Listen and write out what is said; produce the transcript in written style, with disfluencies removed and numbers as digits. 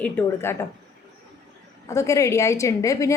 ഇട്ട് കൊടുക്കുക കേട്ടോ. അതൊക്കെ റെഡി ആയിട്ടുണ്ട്. പിന്നെ